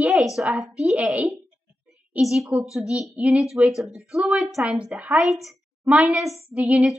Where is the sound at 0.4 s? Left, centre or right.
Centre.